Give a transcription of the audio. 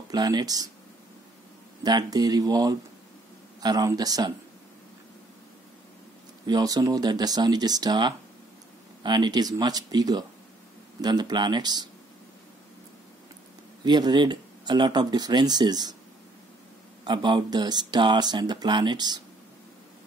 Planets, that they revolve around the sun. We also know that the sun is a star and it is much bigger than the planets. We have read a lot of differences about the stars and the planets.